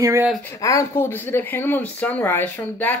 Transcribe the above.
Here we have Adam Cole, this is the Pandemonium Sunrise from that.